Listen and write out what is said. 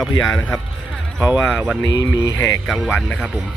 าพระยานะครับ เพราะว่าวันนี้มีแห่กลางวันนะครับผม